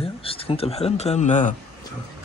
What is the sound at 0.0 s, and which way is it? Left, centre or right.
Speech, centre.